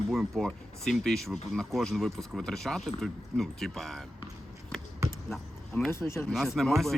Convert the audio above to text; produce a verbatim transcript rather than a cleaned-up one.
Будемо по сім тисяч вип- на кожен випуск витрачати, то, ну, типа, Да. А ми в свою чергу у нас ще немає.